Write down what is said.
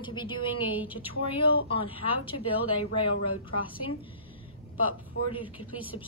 To be doing a tutorial on how to build a railroad crossing, but before you could please